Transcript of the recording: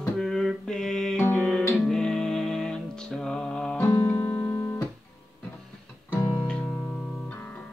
We're bigger than talk.